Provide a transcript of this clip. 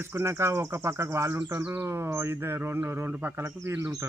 తీసుకున్నాక ఒక పక్కకు వాళ్ళు ఉంటారు, ఇద్దరు రెండు పక్కలకు వీళ్ళు ఉంటారు.